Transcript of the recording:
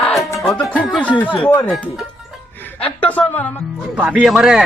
ও তো খুব খুশি হয়েছে। করে কি? একটা সর মার আমাকে। ভাবি আমারে।